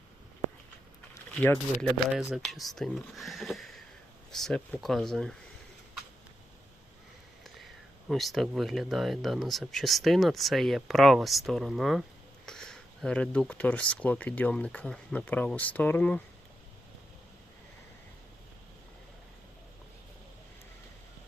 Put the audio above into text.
Як виглядає запчастина? Все показую. Ось так виглядає дана запчастина. Це є права сторона. Редуктор склопідйомника на праву сторону.